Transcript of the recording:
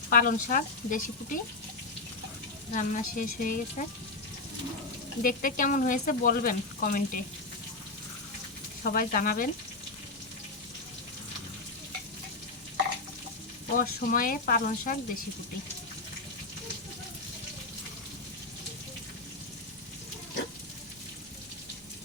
পালং শাক দেশি পুঁটি রান্না শেষ হয়ে গেছে। দেখতে কেমন হয়েছে বলবেন কমেন্টে, সবাই জানাবেন। ও সময়ে পালং শাক দেশি পুঁটি।